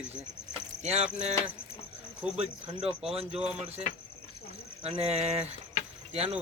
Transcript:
છે. ત્યાં આપને ખૂબ જ ઠંડો પવન જોવા મળશે અને ત્યાંનું.